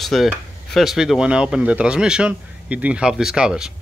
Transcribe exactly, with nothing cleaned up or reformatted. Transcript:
The first video when I opened the transmission, it didn't have these covers.